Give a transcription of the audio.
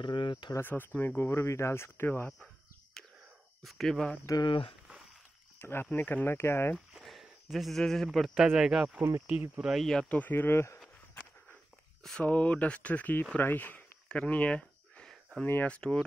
और थोड़ा सा उसमें गोबर भी डाल सकते हो आप। उसके बाद आपने करना क्या है, जैसे जैसे बढ़ता जाएगा आपको मिट्टी की पुराई या तो फिर 100 डस्ट की पुराई करनी है। हमने यहाँ स्टोर।